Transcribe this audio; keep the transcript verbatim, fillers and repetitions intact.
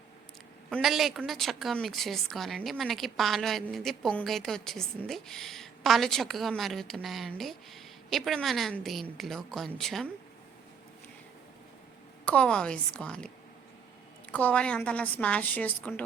ఉండలు లేకుండా చక్కగా మిక్స్ చేసుకోవాలండి. మనకి పాలు అనేది పొంగు అయితే వచ్చేసింది. పాలు చక్కగా మరుగుతున్నాయండి. ఇప్పుడు మనం దీంట్లో కొంచెం కోవా వేసుకోవాలి. కోవాని అంతలా స్మాష్ చేసుకుంటూ.